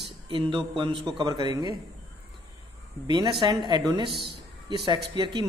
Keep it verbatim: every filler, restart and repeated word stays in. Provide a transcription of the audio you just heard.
इन दो पोएम्स को कवर करेंगे। वीनस एंड एडोनिस ये शेक्सपियर की।